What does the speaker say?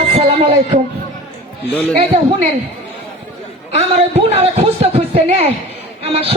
আসসালামু আলাইকুম। এই যে শুনেন, আমার ওই বুনারে খুঁজতে খুঁজতে নে আমার।